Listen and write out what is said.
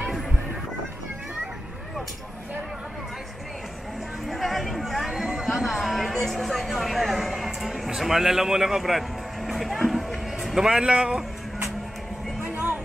Mas maalala muna ka, Brad. Dumaan lang ako.